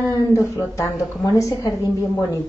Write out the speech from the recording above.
Flotando, como en ese jardín bien bonito.